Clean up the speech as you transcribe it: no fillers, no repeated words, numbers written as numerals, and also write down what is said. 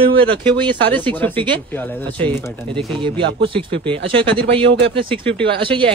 हुए रखे हुए ये सारे 650 के। अच्छा ये देखिए, ये भी आपको 650 है। अच्छा कदीर भाई ये हो गए अपने 650 वाले। अच्छा ये।